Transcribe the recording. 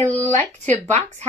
I like to box.